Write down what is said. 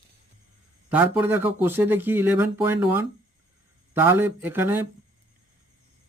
তারপরে দেখো, কষে দেখি 11.1। তাহলে এখানে।